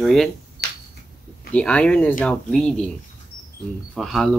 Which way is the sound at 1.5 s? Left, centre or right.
Centre.